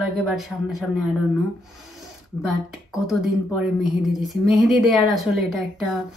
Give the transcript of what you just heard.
লাগে, বাট সামনাসামনি I don't know. But কতদিন পরে মেহেদি দিছি। মেহেদি দেওয়ার আসলে এটা একটা